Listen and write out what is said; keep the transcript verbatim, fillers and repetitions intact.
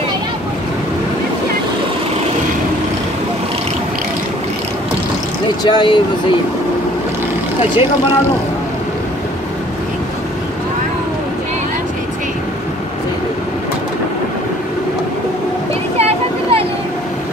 नहीं, चाय सही है। छः कप बना दो। मेरी चाय सबसे पहले।